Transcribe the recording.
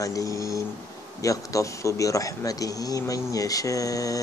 عليم. يختص برحمته من يشاء.